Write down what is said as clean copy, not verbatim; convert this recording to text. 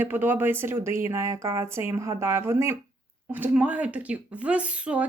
Подобається людина, яка це їм гадає. Вони от мають такі високі.